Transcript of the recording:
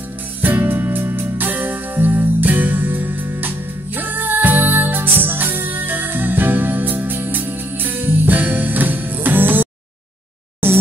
Your love inside of me.